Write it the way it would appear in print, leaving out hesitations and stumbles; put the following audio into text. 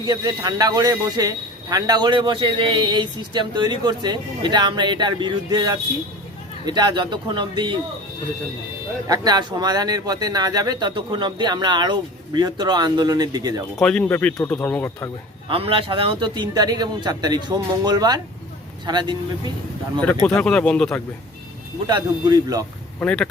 ক্ষেত্রে ঠান্ডা ঘরে বসে যে এই সিস্টেম তৈরি করছে, এটা আমরা এটার বিরুদ্ধে যাচ্ছি। এটা যতক্ষণ অবধি একটা সমাধানের পথে না যাবে ততক্ষণ অবধি আমরা আরো বৃহত্তর আন্দোলনের দিকে যাব। কয়দিন ব্যাপী টোটো ধর্মঘট থাকবে? আমরা সাধারণত 3 তারিখ এবং 4 তারিখ সোম মঙ্গলবার সারাদিন ব্যাপী ধর্মঘট। এটা কোথায় কোথায় বন্ধ থাকবে? গোটা ধূপগুড়ি ব্লক। মানে এটা।